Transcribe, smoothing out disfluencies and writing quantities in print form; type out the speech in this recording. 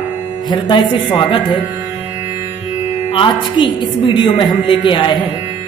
हृदय से स्वागत है। आज की इस वीडियो में हम लेके आए हैं।